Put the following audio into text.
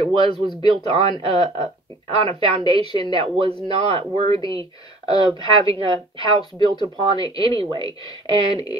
It was built on a foundation that was not worthy of having a house built upon it anyway. And